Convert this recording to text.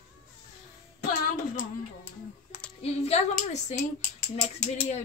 Bum, bum, bum, bum. If you guys want me to sing next video,